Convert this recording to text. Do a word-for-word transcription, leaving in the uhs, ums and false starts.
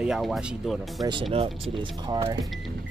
Y'all why she doing a freshen up to this car.